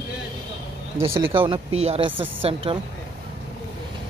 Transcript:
जैसे लिखा हो ना PRSS central.